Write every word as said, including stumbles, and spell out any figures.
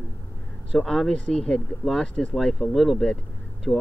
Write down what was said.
So obviously he had lost his life a little bit to